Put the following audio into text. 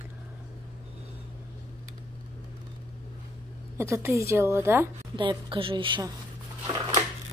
Это ты сделала, да? Да, я покажу еще.